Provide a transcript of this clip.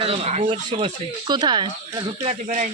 বউ এসে বসে। কোথায়? ঢুকতে গেছে, বেড়াই।